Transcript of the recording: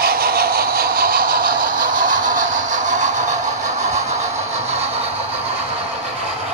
(no speech)